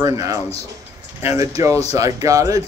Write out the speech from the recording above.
Pronounce. And the dose I gotta